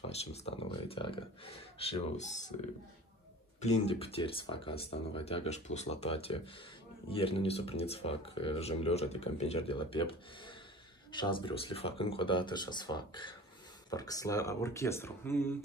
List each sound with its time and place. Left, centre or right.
0.0 s speech: centre
3.6 s speech: centre